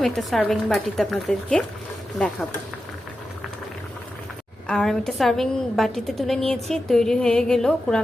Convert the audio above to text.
একটা সার্ভিং বাটিতে আপনাদেরকে দেখাবো। আর আমি একটা সার্ভিং বাটিতে তুলে নিয়েছি। তৈরি হয়ে গেল।